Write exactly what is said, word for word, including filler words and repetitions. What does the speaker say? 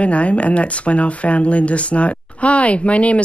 Name, and that's when I found Linda's note. Hi, my name is.